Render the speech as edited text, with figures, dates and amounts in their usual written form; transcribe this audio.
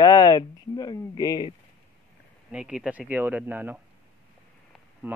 Yan, nanggit. Nakikita si Kuya Odad na ano.